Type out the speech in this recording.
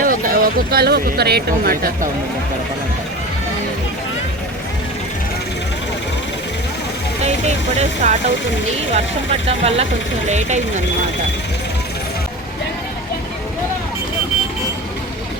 ఒక్కొక్కరు ఒక్కొక్క రేటు అనమాట. 30 రూపాయలు అంట. అయితే ఇప్పుడే స్టార్ట్ అవుతుంది. వర్షం పడడం వల్ల కొంచెం లేట్ అయిందనమాట.